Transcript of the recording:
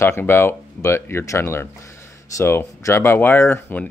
Talking about, but you're trying to learn. So drive by wire, when